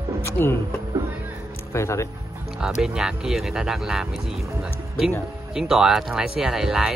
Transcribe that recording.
Ừ. Về thật đấy. Ở bên nhà kia người ta đang làm cái gì mọi người? Chứng tỏ là thằng lái xe này lái.